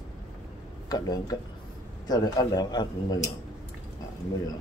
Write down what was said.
吉兩吉，即係你呃兩呃咁樣樣，啊咁樣樣。